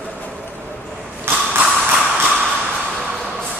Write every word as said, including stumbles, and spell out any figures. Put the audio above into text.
(no speech)